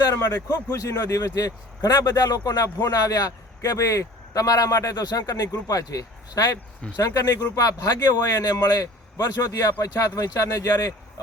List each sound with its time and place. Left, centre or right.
0.0 s speech: left